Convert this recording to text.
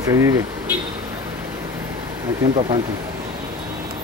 Se vive aquí en Papantla.